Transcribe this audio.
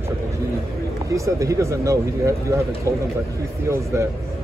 Triple G. He said that he doesn't know, you haven't told him, but he feels that.